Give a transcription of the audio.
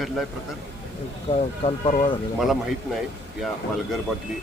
घडलाय प्रकार? काल परवा झालेला. मला माहीत नाही या पालघरमधली.